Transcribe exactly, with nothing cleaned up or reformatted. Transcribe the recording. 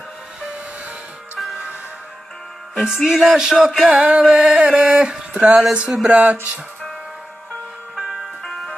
E si lasciò cadere tra le sue braccia.